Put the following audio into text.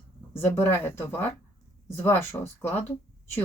Забирає товар з вашого складу чи